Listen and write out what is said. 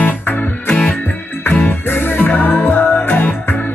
Saying, don't worry.